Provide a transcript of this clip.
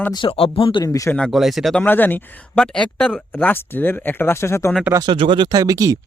বাংলাদেশের অভ্যন্তরীণ বিষয় নাক গলায়, সেটা তো আমরা জানি। বাট একটা রাষ্ট্রের সাথে অন্য একটা রাষ্ট্রের যোগাযোগ থাকবে কি?